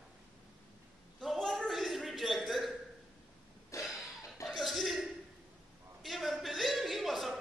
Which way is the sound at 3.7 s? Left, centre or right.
Left.